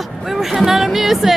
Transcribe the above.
We ran out of music.